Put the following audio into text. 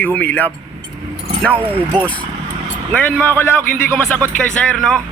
Humilab. Nauubos. Ngayon mga kulaok, hindi ko masagot kay sir, no?